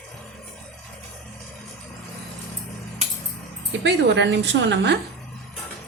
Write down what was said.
இப்போ இது ஒரு 2 நிமிஷம் நம்ம